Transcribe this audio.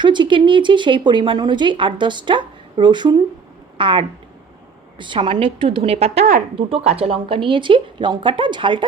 Chicken নিয়েছি, সেই পরিমাণ অনুযায়ী 8-10টা রসুন আর সামান্য একটু ধনেপাতা আর দুটো কাঁচা লঙ্কা নিয়েছি। লঙ্কাটা ঝালটা।